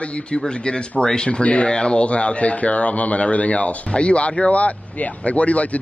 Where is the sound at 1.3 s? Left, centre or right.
Left.